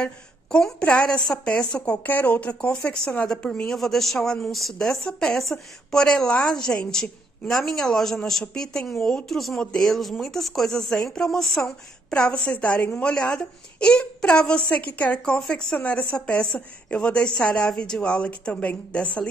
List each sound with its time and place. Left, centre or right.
0.0 s a woman's voice: centre
2.0 s a woman's voice: left
3.6 s speech: centre
4.7 s speech: centre
9.8 s speech: centre
12.1 s a woman's voice: left
14.8 s speech: left
15.4 s speech: centre
15.8 s a woman's voice: left